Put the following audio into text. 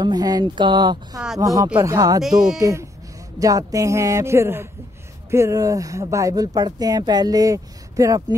है इनका, वहाँ पर हाथ धो के जाते हैं, फिर बाइबल पढ़ते हैं पहले, फिर अपनी।